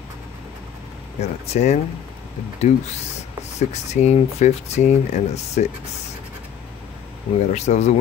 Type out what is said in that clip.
Got a 10, a deuce, 16, 15, and a 6. We got ourselves a win.